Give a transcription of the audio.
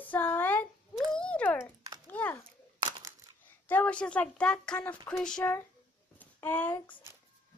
Saw it? Me either. Yeah. There was just like that kind of creature. Eggs.